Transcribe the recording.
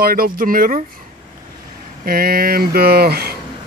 Side of the mirror, and.